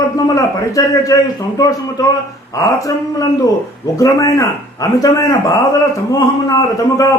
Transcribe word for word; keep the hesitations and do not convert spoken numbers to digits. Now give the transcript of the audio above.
పద్మముల పరిచర్య చేయు సంతోషముతో ఆశ్రమములందు ఉగ్రమైన అమితమైన బాధల సమూహము నా విధముగా.